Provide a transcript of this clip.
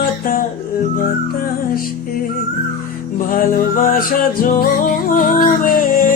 মাতাল বাতাসে ভালোবাসা জমে।